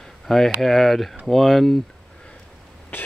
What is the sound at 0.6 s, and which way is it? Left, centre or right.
Speech, centre.